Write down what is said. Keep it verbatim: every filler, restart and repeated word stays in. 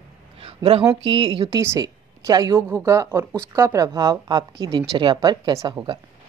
ग्रहों की युति से क्या योग होगा और उसका प्रभाव आपकी दिनचर्या पर कैसा होगा।